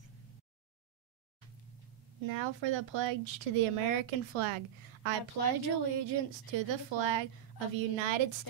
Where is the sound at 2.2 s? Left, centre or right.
Right.